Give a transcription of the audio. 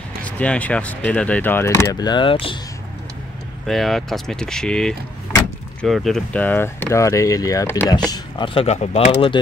İstəyən şəxs belə də idarə eləyə bilər və ya kosmetik işi gördürüb də idarə eləyə bilər. Arxa qapı bağlıdır.